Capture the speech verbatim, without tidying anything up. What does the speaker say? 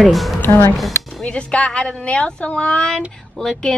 Pretty. I like it. We just got out of the nail salon looking